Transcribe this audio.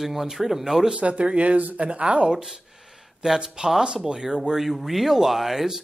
One's freedom. Notice that there is an out that's possible here where you realize